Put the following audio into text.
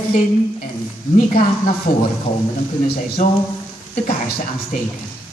Lin en Nika naar voren komen. Dan kunnen zij zo de kaarsen aansteken.